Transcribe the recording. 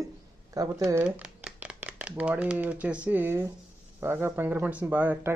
కాకపోతే బాడీ వచ్చేసి బాగా ఫింగర్ ప్రింట్స్ని బాగా అట్రాక్ట్.